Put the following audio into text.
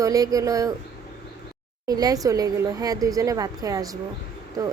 চলে গেল, মিলাই চলে গেল। হ্যাঁ, দুইজনে ভাত খেয়ে আসবো। তো।